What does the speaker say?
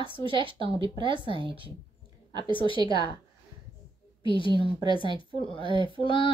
Sugestão de presente. A pessoa chegar pedindo um presente, fulano.